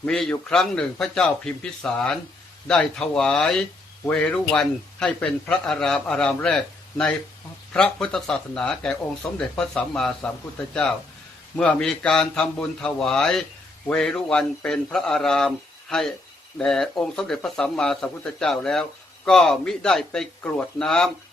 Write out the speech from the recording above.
มีอยู่ครั้งหนึ่งพระเจ้าพิมพิสารได้ถวายเวฬุวันให้เป็นพระอารามอารามแรกในพระพุทธศาสนาแก่องค์สมเด็จพระสัมมาสัมพุทธเจ้า เมื่อมีการทำบุญถวายเวฬุวันเป็นพระอารามให้แด่องค์สมเด็จพระสัมมาสัมพุทธเจ้าแล้ว ก็มิได้ไปกรวดน้ำ